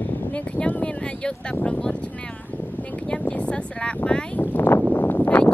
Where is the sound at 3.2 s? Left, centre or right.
Centre.